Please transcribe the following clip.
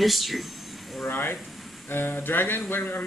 History. All right. Dragon, where are